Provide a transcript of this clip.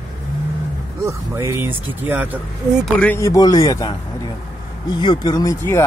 Ох, Мариинский театр оперы и балета. Ёперный театр.